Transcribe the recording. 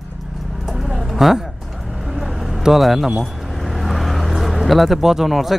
हँ? तँलाई हेर्न म। यसलाई चाहिँ बचाउनु पर्छ।